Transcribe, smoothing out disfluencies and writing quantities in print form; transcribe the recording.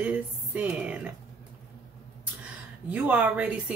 Listen, you already see.